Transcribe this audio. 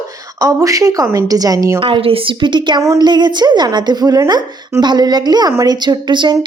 অবশ্যই কমেন্টে জানিও। আর রেসিপিটি কেমন লেগেছে জানাতে ভুলো না। ভালো লাগলে আমার এই ছোট্ট চ্যানেলটি।